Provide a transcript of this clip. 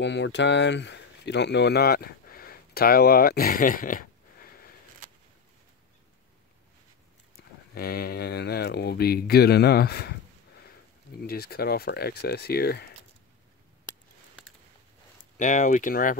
One more time, if you don't know a knot, tie a knot. And that will be good enough. We can just cut off our excess here. Now we can wrap